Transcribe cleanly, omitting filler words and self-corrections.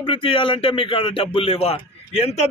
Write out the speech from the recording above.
భృతి ఇవ్వాలంటే మీకు ఆడ డబ్బులు లేవా? ఎంత?